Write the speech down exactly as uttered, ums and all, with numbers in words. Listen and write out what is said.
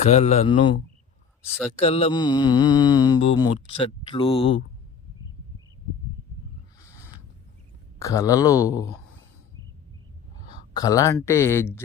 కలను సకలంబు ముచ్చట్లు. కలలో కళ అంటే.